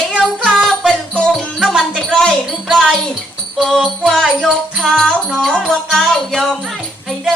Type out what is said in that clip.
ยวคลาเป็นกลุ่มน้ำมันจะใกล้หรือไกล บอกว่ายกเท้าหนอว่าก้าวย่องให้เดิ